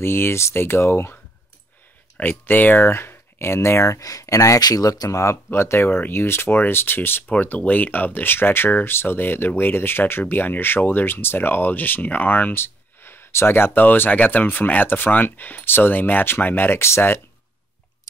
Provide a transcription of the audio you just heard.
These, they go right there and there. And I actually looked them up. What they were used for is to support the weight of the stretcher, so the weight of the stretcher would be on your shoulders instead of all just in your arms. So I got those. I got them from At the Front, so they match my medic set.